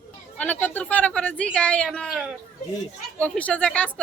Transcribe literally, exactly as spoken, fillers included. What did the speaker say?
অনেক কত পরে পরে জিগাই, অফিসে যে কাজ।